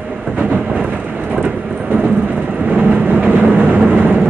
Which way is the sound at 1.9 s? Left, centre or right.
Right.